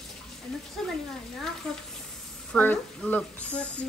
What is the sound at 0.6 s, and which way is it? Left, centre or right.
Speech, centre.